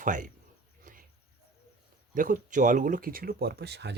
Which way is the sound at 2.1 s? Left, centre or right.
Right.